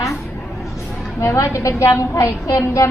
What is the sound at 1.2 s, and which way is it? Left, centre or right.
A woman's voice, left.